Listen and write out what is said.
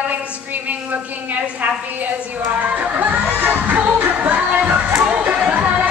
Yelling, screaming, looking as happy as you are.